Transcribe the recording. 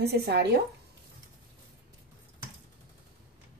Necesario.